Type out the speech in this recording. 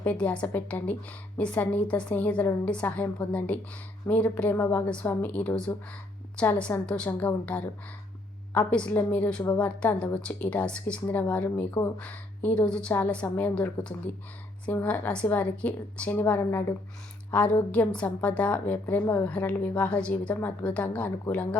ధ్యాస పెట్టండి. మీ సన్నిహిత స్నేహితుల నుండి సహాయం పొందండి. మీరు ప్రేమ భాగస్వామి ఈరోజు చాలా సంతోషంగా ఉంటారు. ఆఫీసులో మీరు శుభవార్త అందవచ్చు. ఈ రాశికి చెందిన వారు మీకు ఈరోజు చాలా సమయం దొరుకుతుంది. సింహరాశి వారికి శనివారం నాడు ఆరోగ్యం, సంపద, ప్రేమ వ్యవహారాలు, వివాహ జీవితం అద్భుతంగా అనుకూలంగా.